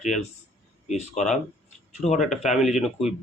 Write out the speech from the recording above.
Materials use করা। ছোটোখাটো একটা ফ্যামিলির জন্য খুবই।